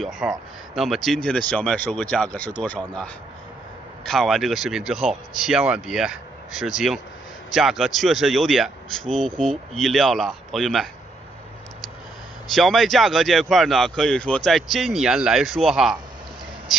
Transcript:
9号。那么今天的小麦收购价格是多少呢？看完这个视频之后，千万别吃惊，价格确实有点出乎意料了，朋友们。小麦价格这一块呢，可以说在今年来说哈。